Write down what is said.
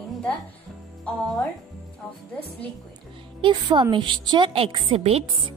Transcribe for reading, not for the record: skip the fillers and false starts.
In the all of this liquid. If a mixture exhibits